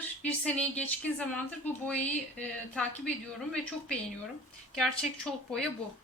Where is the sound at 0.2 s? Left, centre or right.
Centre.